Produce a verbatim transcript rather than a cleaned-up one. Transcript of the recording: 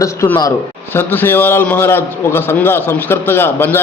నడుస్తున్నారు. సంత్ సేవాలాల్ మహారాజ్ ఒక సంఘ సంస్కర్తగా బంజారా.